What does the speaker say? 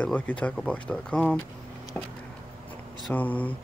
At luckytacklebox.com. Some